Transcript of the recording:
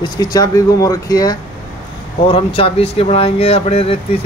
इसकी चाबी गुम हो रखी है और हम चाबी इसकी बनाएंगे अपने रेती से।